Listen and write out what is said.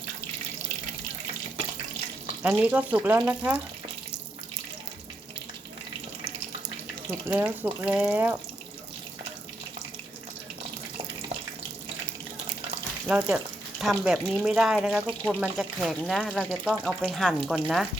อันนี้ก็สุกแล้วนะคะ สุกแล้วสุกแล้ว เราจะทำแบบนี้ไม่ได้นะคะทุกคนมันจะแข็งนะ เราจะต้องเอาไปหั่นก่อนนะ